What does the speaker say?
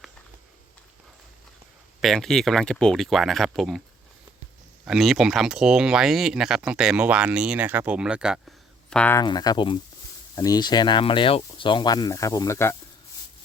แปลงที่กำลังจะปลูกดีกว่านะครับ ผม อันนี้ผมทำโครงไว้นะครับ ตั้งแต่เมื่อวานนี้นะครับ ผมแล้วก็ ฟางนะครับ ผม อันนี้แช่น้ำมาแล้ว2 วันนะครับ ผมแล้วก็